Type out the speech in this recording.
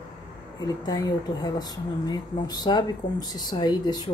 Ele está em outro relacionamento, não sabe como se sair desse